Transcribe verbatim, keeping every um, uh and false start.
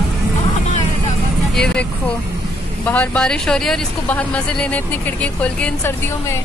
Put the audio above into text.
ये देखो बाहर बारिश हो रही है और इसको बाहर मजे लेने इतनी खिड़की खोल के इन सर्दियों में।